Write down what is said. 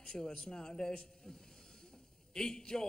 Fatuous nowadays. Eat your